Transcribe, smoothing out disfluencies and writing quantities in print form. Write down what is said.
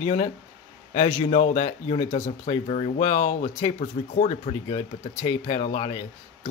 Unit. As you know, that unit doesn't play very well. The tape was recorded pretty good, but the tape had a lot of